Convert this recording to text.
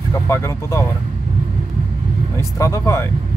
Fica apagando toda hora. Na estrada vai.